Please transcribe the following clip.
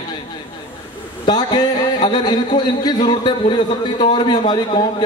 ताकि अगर इनको इनकी ज़रूरतें पूरी हो सकती तो और भी हमारी कौम के।